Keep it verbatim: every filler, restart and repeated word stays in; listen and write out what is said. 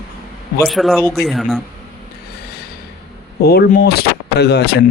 വഷളാവുകയാണ്. Almost Prakashan.